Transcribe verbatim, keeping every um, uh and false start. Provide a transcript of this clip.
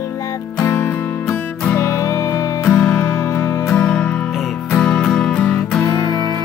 Love them too. Eve.